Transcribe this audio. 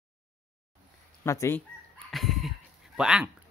Noj txiv. Puas aj?